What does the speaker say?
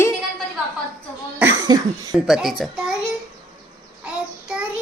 गणपती बाप्पाचं बोल. गणपतीचं. तरी.